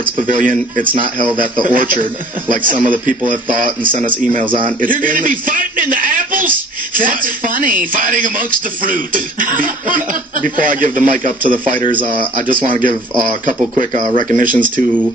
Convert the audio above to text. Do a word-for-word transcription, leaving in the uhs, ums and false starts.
Pavilion. It's not held at the Orchard like some of the people have thought and sent us emails on. It's You're going to be fighting in the apples? That's funny. Fighting amongst the fruit. Before I give the mic up to the fighters, uh, I just want to give uh, a couple quick uh, recognitions to